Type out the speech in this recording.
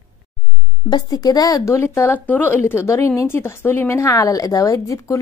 بس كده دول الثلاث طرق اللي تقدري ان انتي تحصلي منها على الأدوات دي بكل.